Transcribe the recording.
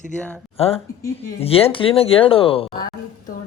ಇದೆಯಾ? ಹಾ, ಏನ್ ಕ್ಲೀನಾಗಿ ಹೇಳು. ಗಾರ್ಲಿಕ್.